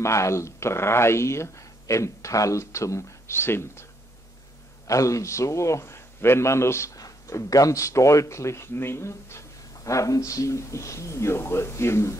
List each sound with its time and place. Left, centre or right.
0.0 s speech: left
4.8 s speech: left
7.0 s speech: left
9.8 s speech: left